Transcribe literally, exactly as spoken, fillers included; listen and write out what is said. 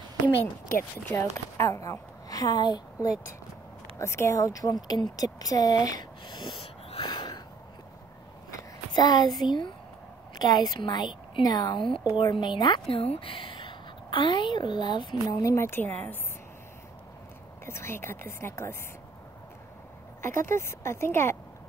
You may get the joke. I don't know. High, lit. Let's get all drunk and tipsy. So as you guys might know or may not know, I love Melanie Martinez. That's why I got this necklace. I got this, I think, at